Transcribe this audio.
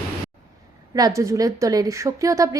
রাজ্য জুড়ে দলের সক্রিয়তা।